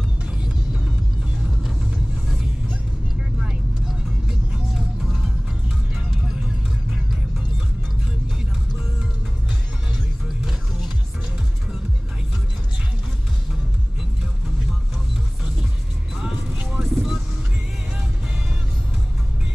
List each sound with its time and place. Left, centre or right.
0.2 s music: centre
4.3 s music: centre
10.2 s music: centre
16.6 s music: centre